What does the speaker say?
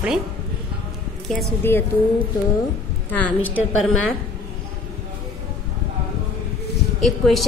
આપણે ક્યાં સુધી હતું? તો હા, મિસ્ટર પરમાર. એક ક્વેશ્ચન.